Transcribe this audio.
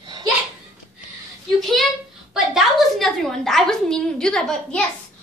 Yeah, you can, but that was another one. I wasn't meaning to do that, but yes.